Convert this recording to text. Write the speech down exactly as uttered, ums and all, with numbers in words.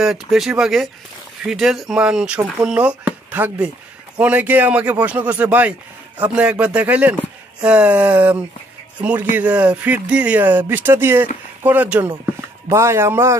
বেশিরভাগে ফিডের মান সম্পূর্ণ থাকবে। অনেকে আমাকে প্রশ্ন করছে, ভাই আপনি একবার দেখাইলেন মুরগির ফিড দিয়ে বিষটা দিয়ে করার জন্য। ভাই আমরা।